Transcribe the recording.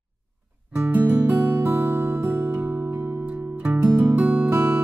(no speech)